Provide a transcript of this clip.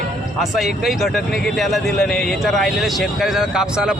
असा एकही घटक नाही की त्याला दिलं नाही. याच्या राहिलेल्या शेतकऱ्याच्या कापसाला.